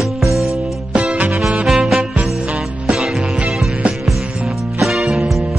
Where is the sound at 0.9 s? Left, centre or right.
Right.